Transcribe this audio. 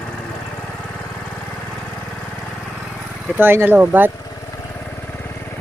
Ito ay nalobat.